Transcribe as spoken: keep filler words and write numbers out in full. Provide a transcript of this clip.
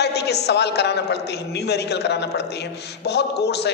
के सवाल कराना पड़ते हैं, न्यूमेरिकल कराना पड़ते हैं, बहुत कोर्स है।